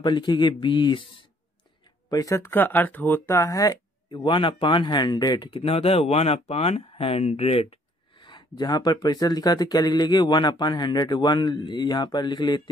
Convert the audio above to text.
पर लिखेंगे 20। प्रतिशत का अर्थ होता है 1/100। कितना होता है? 1/100। जहाँ पर प्रतिशत लिखा तो क्या लिख लेंगे? 1/100। 1 यहाँ पर लिख लेते।